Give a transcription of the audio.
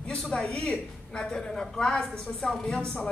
Isso daí, na teoria neoclássica, se você aumenta o salário